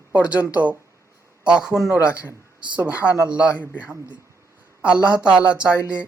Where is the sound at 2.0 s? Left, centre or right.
Right.